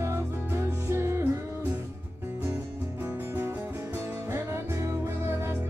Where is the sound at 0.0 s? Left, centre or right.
Right.